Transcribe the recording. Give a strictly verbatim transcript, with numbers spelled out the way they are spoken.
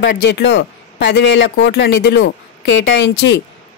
బడ్జెట్లో పదివేల కోట్ల నిధులు కేటాయించి.